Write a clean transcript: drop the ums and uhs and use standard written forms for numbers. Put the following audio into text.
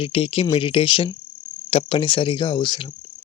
క్లారిటీకి meditation తప్పనిసరిగా అవసరం.